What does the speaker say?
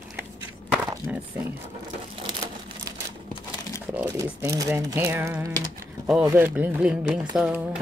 Let's see. Put all these things in here. All the bling, bling, bling stuff.